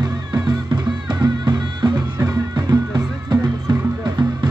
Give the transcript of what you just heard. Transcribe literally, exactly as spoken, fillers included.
(no speech)